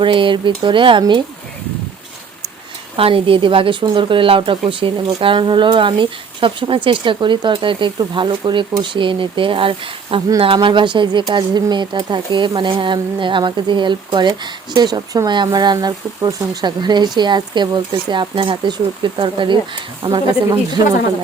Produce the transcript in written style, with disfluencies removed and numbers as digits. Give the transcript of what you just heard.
এর ভিতরে আমি পানি দিয়ে দিব। আগে সুন্দর করে লাউটা কষিয়ে নেব, কারণ হলো আমি সবসময় চেষ্টা করি তরকারিটা একটু ভালো করে কষিয়ে নিতে। আর আমার বাসায় যে কাজের মেয়েটা থাকে, মানে হ্যাঁ, আমাকে যে হেল্প করে, সে সবসময় আমার রান্নার খুব প্রশংসা করে। সে আজকে বলতেছে আপনার হাতে শুটকির তরকারি আমার কাছে মাংসের মতো।